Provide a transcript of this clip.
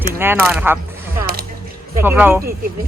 จริงแน่นอนครับ ค่ะแต่ พวกเรา คิวที่40นี่